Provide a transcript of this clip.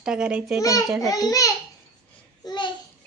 नाश्ता करायचा आहे त्यांच्यासाठी.